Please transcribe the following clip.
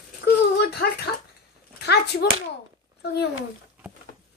그거 다 집어넣어. 정형은.